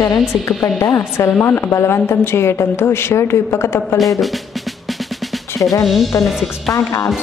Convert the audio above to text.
చరణ్ సిగ్గుపడ్డా సల్మాన్ బలవంతం చేయటంతో షర్ట్ విప్పక తప్పలేదు. చరణ్ తన six pack abs.